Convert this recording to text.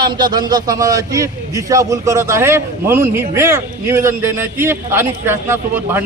आमच्या धनगर समाजाची दिशाभूल करत आहे. म्हणून ही वेळ निवेदन देण्याची आणि शासनासोबत भांडण.